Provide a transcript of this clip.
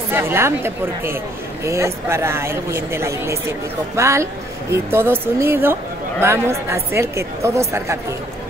Hacia adelante porque es para el bien de la Iglesia Episcopal y todos unidos vamos a hacer que todo salga bien.